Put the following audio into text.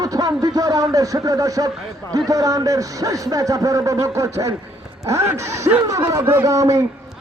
প্রথম দ্বিতীয় রাউন্ডের সুপ্রিয় দর্শক, দ্বিতীয় রাউন্ডের শেষ ম্যাচ আপনারা উপভোগ করছেন। 1-0 গোল অগ্রগামী।